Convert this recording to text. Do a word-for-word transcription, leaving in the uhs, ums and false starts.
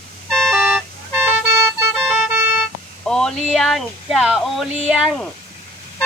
โอเลี้ยงจ้าโอเลี้ยง